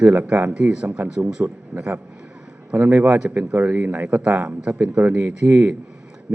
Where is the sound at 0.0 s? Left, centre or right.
Right.